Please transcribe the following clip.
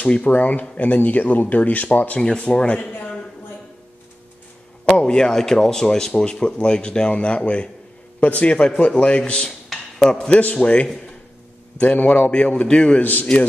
Sweep around, and then you get little dirty spots in your floor. And I, oh yeah, I could also, I suppose, put legs down that way. But see, if I put legs up this way, then what I'll be able to do is